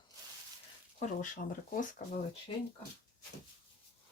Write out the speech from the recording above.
Хороша абрикоска, величенька.